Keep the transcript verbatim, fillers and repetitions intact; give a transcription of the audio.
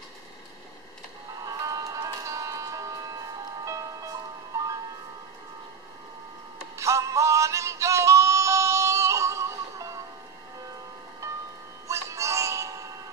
Come on and go with me.